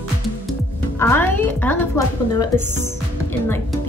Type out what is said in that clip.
I don't know if a lot of people know about this in like the